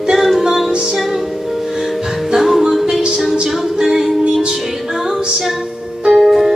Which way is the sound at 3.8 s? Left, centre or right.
Centre.